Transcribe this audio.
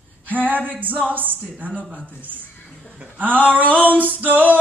Have exhausted, I know about this, our own store.